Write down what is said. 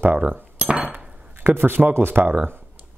Powder. Good for smokeless powder.